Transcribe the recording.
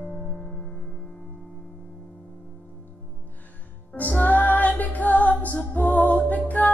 Time becomes a boat, becomes.